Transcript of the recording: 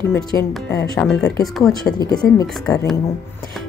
मिर्चें शामिल करके इसको अच्छे तरीके से मिक्स कर रही हूँ।